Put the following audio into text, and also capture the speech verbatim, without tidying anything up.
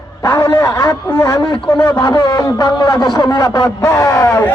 তাহলে আপনি আমি কোনোভাবে এই বাংলাদেশে নিরাপদ নয়।